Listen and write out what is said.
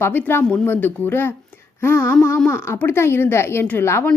பவித்ரா முன்வந்து கூற, ஆமா ஆமா அப்படித்தான் இருந்த என்று லாவண்யா.